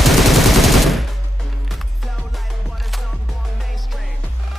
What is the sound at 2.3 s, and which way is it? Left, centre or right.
Music, centre.